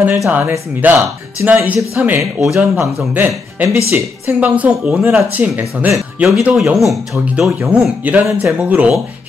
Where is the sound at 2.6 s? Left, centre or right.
Right.